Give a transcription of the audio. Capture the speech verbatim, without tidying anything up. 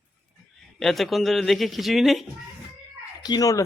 এতক্ষণ ধরে দেখে কিছুই নেই। কি নোট?